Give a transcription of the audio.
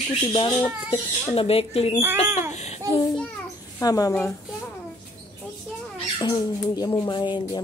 Putih banget, kena Bayclin. Ah, mama. Dia mau main, dia.